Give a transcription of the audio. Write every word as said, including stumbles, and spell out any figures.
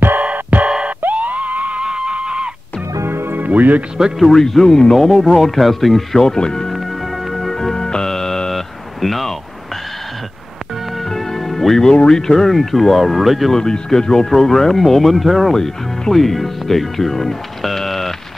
We expect to resume normal broadcasting shortly. Uh, no. We will return to our regularly scheduled program momentarily. Please stay tuned. Uh.